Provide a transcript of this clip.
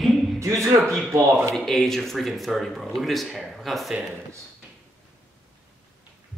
Dude's gonna be bald by the age of freaking 30, bro. Look at his hair. Look how thin it is.